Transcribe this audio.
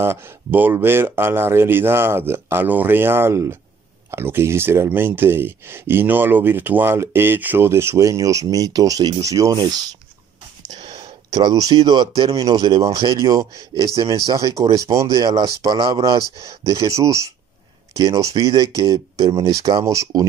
Volver a la realidad, a lo real, a lo que existe realmente, y no a lo virtual hecho de sueños, mitos e ilusiones. Traducido a términos del Evangelio, este mensaje corresponde a las palabras de Jesús, quien nos pide que permanezcamos unidos.